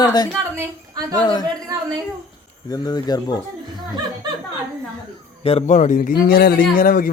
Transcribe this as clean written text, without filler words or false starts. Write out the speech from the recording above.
നടന്നേ. ആ തോന്നപ്പോ നടന്നേ. ഇതെന്തത് ഗർഭോ? ഗർഭമാണോ? എനിക്ക് ഇങ്ങനെ അല്ല, ഇങ്ങനെ.